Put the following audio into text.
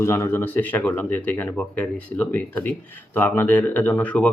বোঝানোর জন্য চেষ্টা করলাম, যেহেতু এখানে বকেয়া ছিল ইত্যাদি। তো আপনাদের জন্য শুভ।